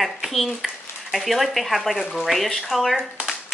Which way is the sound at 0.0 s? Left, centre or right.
Centre.